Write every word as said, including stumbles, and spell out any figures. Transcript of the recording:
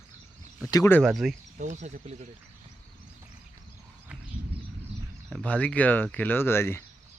ती कुठे आहे बाजरी? त्या ऊसाच्या पलीकडे. भारी क- केलं बरं का दाजी.